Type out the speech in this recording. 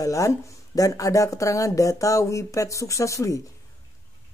Jalan dan ada keterangan data wiped successfully.